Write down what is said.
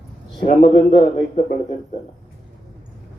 ಶ್ರಮದಿಂದ ರೈತ ಬೆಳೆದಿರ್ತಾನೆ.